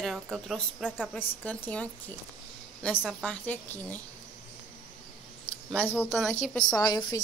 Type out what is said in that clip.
Ó, que eu trouxe pra cá, pra esse cantinho aqui. Nessa parte aqui, né? Mas voltando aqui, pessoal, eu fiz.